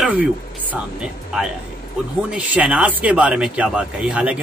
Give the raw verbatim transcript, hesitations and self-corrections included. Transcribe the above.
Interview सामने आया है। उन्होंने शहनाज के बारे में क्या बात कही, हालांकि।